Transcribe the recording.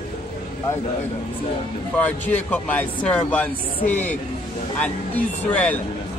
For Jacob my servant's sake, and Israel,